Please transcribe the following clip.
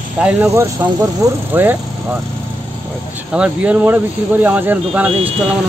কালীনগর শঙ্করপুর হয়ে ঘর। আচ্ছা। আবার বিয়ের মোড়ে বিক্রি করি, আমার যেখানে দোকান আছে স্টল নাম্বার।